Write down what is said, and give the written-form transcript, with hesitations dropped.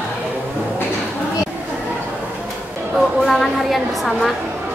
Ulangan harian bersama.